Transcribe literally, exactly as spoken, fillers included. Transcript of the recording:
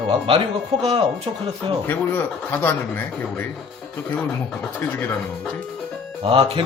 와- 마리오가 코가 엄청 커졌어요. 개구리가 가도 안 죽네, 개구리. 저 개구리 뭐 어떻게 죽이라는 거지? 아, 개.